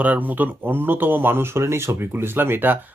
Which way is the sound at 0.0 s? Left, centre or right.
Right.